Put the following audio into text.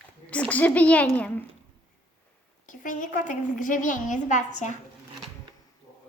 Z grzebieniem. Jaki fajny kotek z grzebieniem, zobaczcie.